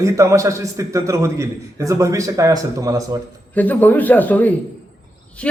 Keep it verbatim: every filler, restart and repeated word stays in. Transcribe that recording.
ही तमाशाची स्थित्यंतर होत गेली, याचं भविष्य काय असेल तुम्हाला असं वाटतं? ह्याचं भविष्य असं होई.